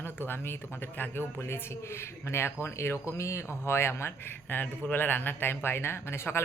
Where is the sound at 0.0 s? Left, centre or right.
Left.